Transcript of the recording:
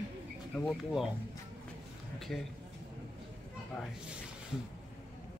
I won't be long. Okay. Bye.